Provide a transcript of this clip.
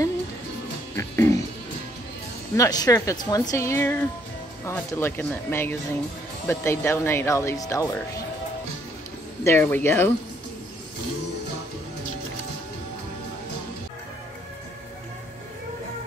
I'm not sure if it's once a year. I'll have to look in that magazine. But they donate all these dollars. There we go.